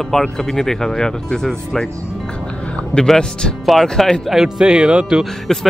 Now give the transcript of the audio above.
Park कभी नहीं देखा था यार। This is like the best park I would say, to